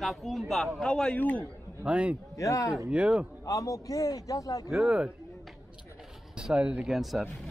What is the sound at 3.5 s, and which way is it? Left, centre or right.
A man's voice, left.